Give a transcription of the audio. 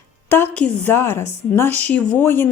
Так і зараз наші воїни.